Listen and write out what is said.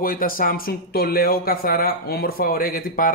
τα Samsung, το λέω καθαρά, όμορφα, ωραία, γιατί πάρα